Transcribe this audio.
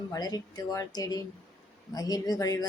மலரிட்டு வாழ்த்திடின் மகிழ்வுகள்.